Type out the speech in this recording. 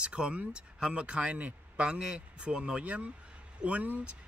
Kommt, haben wir keine Bange vor Neuem und